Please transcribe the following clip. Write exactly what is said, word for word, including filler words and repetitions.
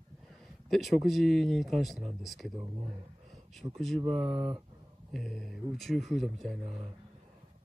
で、食事に関してなんですけども、食事は、えー、宇宙フードみたいな。